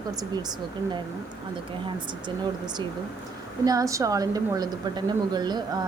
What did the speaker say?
കുറച്ച് beads work ഉണ്ടായിരുന്നു, അതൊക്കെ ഹാൻഡ് സ്റ്റിച്ച് തന്നെ കൊടുത്ത് ചെയ്തു. പിന്നെ ആ ഷാളിന്റെ മുകളിൽ, ദുപ്പട്ടന്റെ മുകളിൽ.